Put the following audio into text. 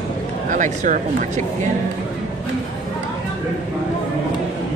I like syrup on my chicken.